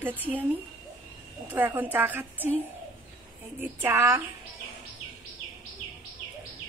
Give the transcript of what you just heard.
উঠেছি আমি, তো এখন চা খাচ্ছি। এই যে চা।